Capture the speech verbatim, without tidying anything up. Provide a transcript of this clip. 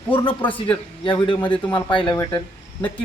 पूर्ण प्रोसिजर या व्हिडिओमध्ये तुम्हाला पाहायला भेटेल नक्की.